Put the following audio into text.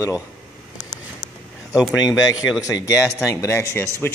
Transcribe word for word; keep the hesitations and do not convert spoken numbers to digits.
Little opening back here looks like a gas tank, but actually a switch.